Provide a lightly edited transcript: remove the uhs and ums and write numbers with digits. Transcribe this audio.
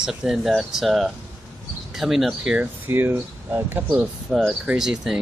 Something that coming up here, a couple of crazy things.